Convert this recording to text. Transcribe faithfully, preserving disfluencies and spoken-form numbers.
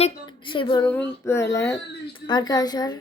Şey bölümü böyle. Arkadaşlar.